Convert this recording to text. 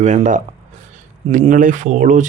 വേണ്ട, നിങ്ങളെ ഫോളോ.